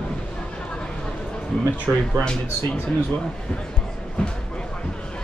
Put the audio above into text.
Metro branded seating as well.